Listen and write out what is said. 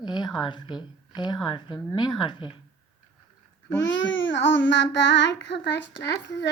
E harfi, E harfi, M harfi. Boşluk. Onlar da arkadaşlar size.